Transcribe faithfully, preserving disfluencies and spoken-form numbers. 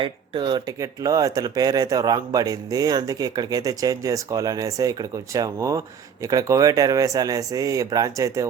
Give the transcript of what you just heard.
Flight టికెట్లో అతని పేరు అయితే రాంగ్ పడింది. అందుకే ఇక్కడికైతే చేంజ్ చేసుకోవాలనేసి ఇక్కడికి వచ్చాము. ఇక్కడ కువైట్ ఎయిర్వేస్ అనేసి బ్రాంచ్ అయితే.